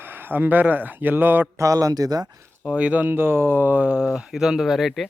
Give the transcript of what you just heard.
ಅಂಬೇರ್ yellow tall ಅಂತಿದೆ. ಇದೊಂದು variety.